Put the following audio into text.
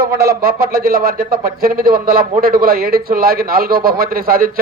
మండలం బాపట్ల జిల్లా వారి జత 1803 అడుగుల 7 ఇంచులు లాగి నాలుగో బహుమతిని సాధించారు.